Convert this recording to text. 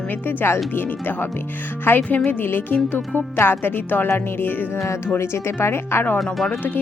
ফ্লেমেতে জাল দিয়ে নিতে হবে। হাই ফ্লেমে দিলে কিন্তু খুব তাড়াতাড়ি তলা নেড়ে ধরে যেতে পারে আর অনবরত।